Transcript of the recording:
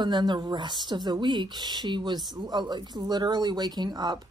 And then the rest of the week, she was like literally waking up.